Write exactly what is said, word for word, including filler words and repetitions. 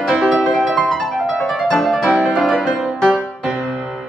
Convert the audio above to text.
(no speech)